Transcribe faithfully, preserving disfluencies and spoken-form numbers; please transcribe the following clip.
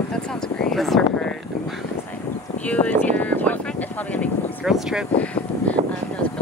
That sounds great. Bless her heart. You and your boyfriend? It's probably gonna be close. Girls trip. Um, no, it's